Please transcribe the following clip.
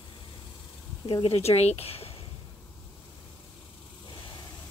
Go get a drink.